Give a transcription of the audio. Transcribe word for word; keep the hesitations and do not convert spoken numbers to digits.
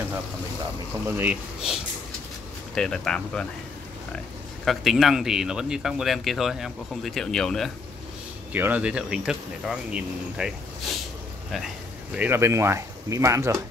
Trường hợp mà mình bảo mình không ưng ý. tê rờ tám các bạn này. Đấy. Các tính năng thì nó vẫn như các model kia thôi, em cũng không giới thiệu nhiều nữa, chủ yếu là giới thiệu hình thức để các bác nhìn thấy. Đấy, đấy là bên ngoài mỹ mãn rồi.